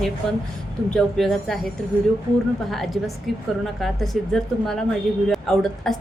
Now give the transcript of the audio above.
हे पण तुमच्या उपयोगाचं आहे. तर व्हिडिओ पूर्ण पहा, अजिबात स्किप करू नका. तसेच जर तुम्हाला माझे व्हिडिओ आवडत असतील.